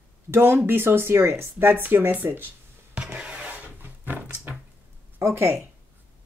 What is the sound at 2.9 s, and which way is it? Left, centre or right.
Rub, centre.